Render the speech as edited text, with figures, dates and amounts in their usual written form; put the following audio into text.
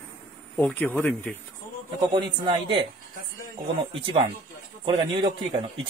大きい方で見れると。で、ここにつないで、ここの1番、これが入力切り替えの1。